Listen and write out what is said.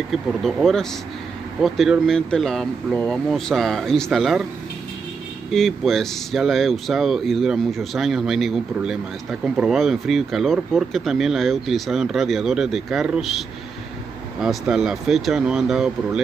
Por 2 horas. Posteriormente lo vamos a instalar y pues ya la he usado y dura muchos años, no hay ningún problema. Está comprobado en frío y calor porque también la he utilizado en radiadores de carros. Hasta la fecha no han dado problemas.